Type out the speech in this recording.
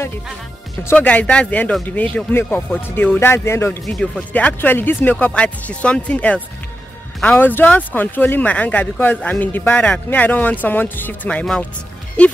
So guys, that's the end of the makeup for today. Oh, that's the end of the video for today. Actually, this makeup artist is something else. I was just controlling my anger because I'm in the barrack. Me, I don't want someone to shift my mouth. If